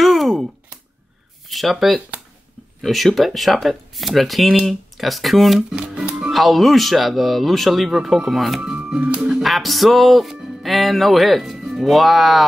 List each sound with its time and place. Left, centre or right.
0.0 s a sound: centre
1.5 s speech: centre
5.7 s speech: centre
6.3 s speech: centre
8.7 s music: right
9.4 s speech: centre